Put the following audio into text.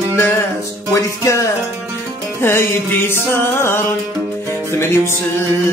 Lwennas, walit kan ay d-iṣaren. 68